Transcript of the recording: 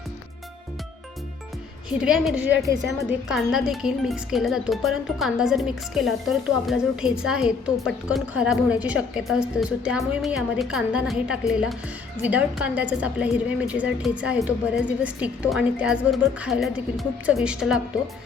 हिरव्या मिरचीच्या ठेच्यामध्ये कांदा देखील मिक्स केला जातो, परंतु कांदा जर मिक्स केला तर तो आपला जो ठेचा आहे तो पटकन खराब होण्याची शक्यता असते. सो त्यामुळे मी यामध्ये कांदा नाही टाकलेला. विदाऊट कांद्याचाच आपला हिरव्या मिरचीचा ठेचा आहे तो बरेच दिवस टिकतो आणि त्याचबरोबर खायला देखील खूप चविष्ट लागतो.